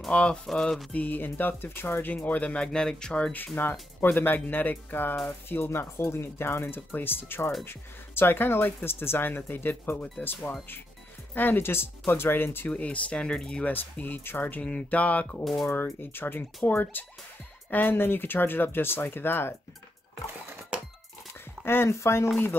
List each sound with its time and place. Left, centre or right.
0.1 s speech: centre
0.5 s a sound: centre
0.9 s speech: left
2.1 s speech: left
4.0 s speech: left
6.9 s speech: left
11.3 s speech: left
12.6 s speech: left
14.0 s speech: left
14.6 s speech: left
15.4 s a sound: centre
15.7 s speech: left
21.8 s speech: left